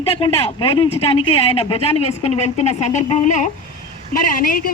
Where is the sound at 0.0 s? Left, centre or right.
Left.